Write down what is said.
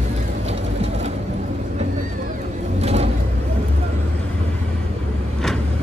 (no speech)